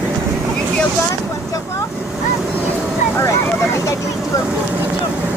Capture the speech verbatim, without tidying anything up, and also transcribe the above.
You feel good? You want to jump off? All right, well then we got to do a jump.